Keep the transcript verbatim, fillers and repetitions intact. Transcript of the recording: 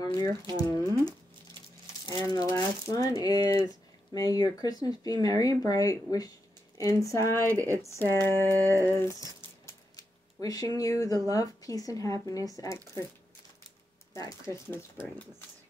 Warm your home. And the last one is, may your Christmas be merry and bright. Wish inside it says, wishing you the love, peace, and happiness at Chris that Christmas brings.